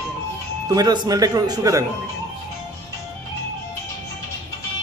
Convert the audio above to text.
তুমি এটা স্মেলটা একটু শুকে দেখো।